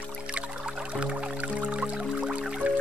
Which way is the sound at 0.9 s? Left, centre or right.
Right.